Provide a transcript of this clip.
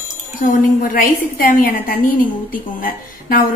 So நீங்கள் ரைஸுக்கு தேவையான தண்ணியை நீங்கள் ஊற்றிக்கோங்க. நான் ஒரு